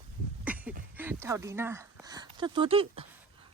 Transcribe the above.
เจ้าดีน่าเจ้าตัวดื้อ